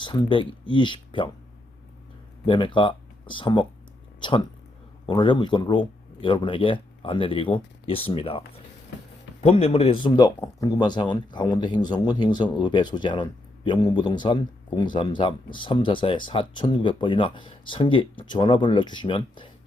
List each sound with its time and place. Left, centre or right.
0.0 s speech: centre
2.5 s speech: centre